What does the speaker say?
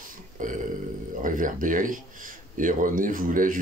Réverbéré. Et René voulait